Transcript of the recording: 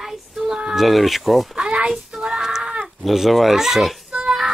Для новичков. Называется.